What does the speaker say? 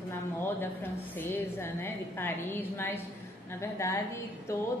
Na moda francesa, né, de Paris, mas na verdade todo